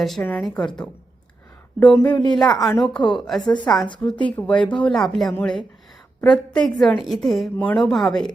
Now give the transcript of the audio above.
दर्शनाने करतो. डोंबिवलीला अनोखं असं सांस्कृतिक वैभव लाभल्यामुळे प्रत्येकजण इथे मनोभावे.